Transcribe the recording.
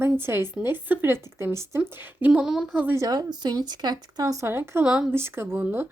Ben içerisinde sıfır atık demiştim. Limonumun hızlıca suyunu çıkarttıktan sonra kalan dış kabuğunu